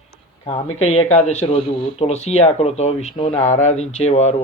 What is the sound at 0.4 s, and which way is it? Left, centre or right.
Speech, left.